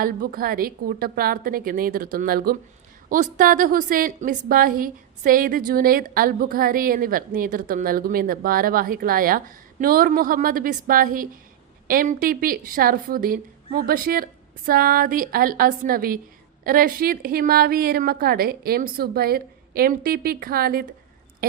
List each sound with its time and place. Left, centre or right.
0.0 s a woman's voice: right